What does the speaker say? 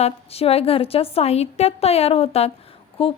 शिवाय घरच्या साहित्यात तयार होतात. खूप.